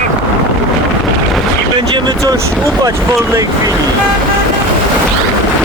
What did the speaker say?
I będziemy coś upać w wolnej chwili.